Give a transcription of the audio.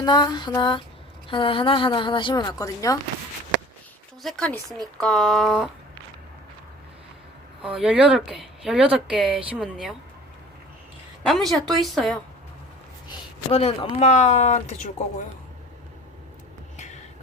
하나 하나 하나 하나 하나 하나 심어놨거든요. 총 3칸 있으니까 18개, 18개 심었네요. 남은 씨앗 또 있어요. 이거는 엄마한테 줄 거고요.